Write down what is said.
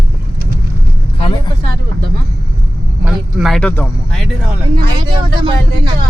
కానీ ఒకసారి వద్దామా? మళ్ళీ నైట్ వద్దాము. నైట్ రావాలి. నిన్న నైటే వద్దాం అనుకుంటున్నా.